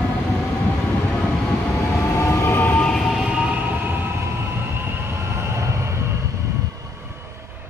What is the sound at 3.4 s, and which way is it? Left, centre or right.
Train, right.